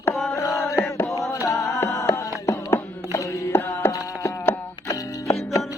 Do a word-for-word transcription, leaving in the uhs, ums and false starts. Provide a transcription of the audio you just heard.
কররে পলায়ন লইয়া।